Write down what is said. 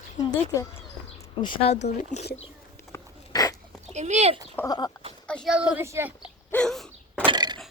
De ki aşağı doğru işe. Emir. Aşağı doğru işe.